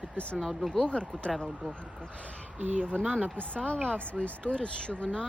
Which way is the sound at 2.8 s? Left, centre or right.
Left.